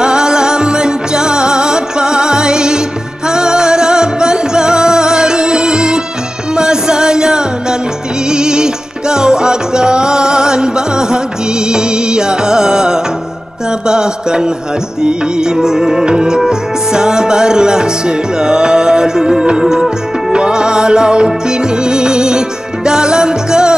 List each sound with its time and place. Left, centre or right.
0.0 s music: centre